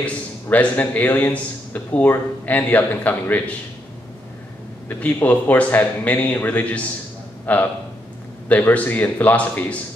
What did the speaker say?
Resident aliens, the poor, and the up-and-coming rich. The people, of course, had many religious diversity and philosophies.